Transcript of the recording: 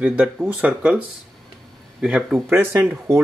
With the two circles, you have to press and hold.